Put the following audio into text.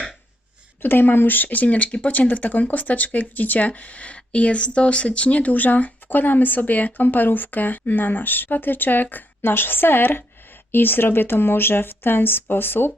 Tutaj mam już ziemniaczki pocięte w taką kosteczkę, jak widzicie, jest dosyć nieduża. Wkładamy sobie tą parówkę na nasz patyczek, nasz ser i zrobię to może w ten sposób.